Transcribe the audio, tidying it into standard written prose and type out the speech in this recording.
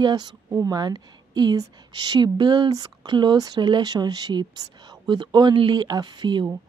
Woman is she builds close relationships with only a few.